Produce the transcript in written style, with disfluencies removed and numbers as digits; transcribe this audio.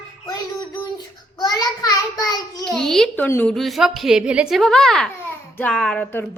ওই নুডলস গুলো খাই পাইছে। কি, তোর নুডলস সব খেয়ে ফেলেছে বাবা? দাঁড়া, তোর।